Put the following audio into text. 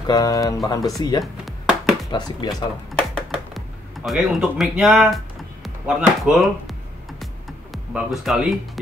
Bukan bahan besi ya, plastik biasa lah. Oke, untuk mic-nya warna gold, bagus sekali.